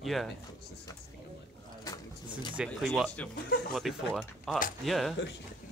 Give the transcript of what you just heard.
Yeah. That looks disgusting. I'm like, This is exactly what they're for. Oh, yeah.